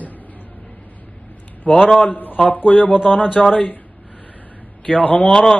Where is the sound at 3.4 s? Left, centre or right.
Centre.